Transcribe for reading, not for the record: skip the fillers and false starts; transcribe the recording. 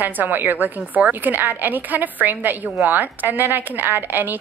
Depends on what you're looking for. You can add any kind of frame that you want, and then I can add any